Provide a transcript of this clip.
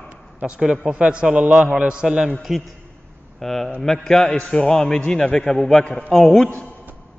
Lorsque le prophète sallallahu alayhi wa sallam quitte Mecca et se rend à Médine avec Abu Bakr, en route,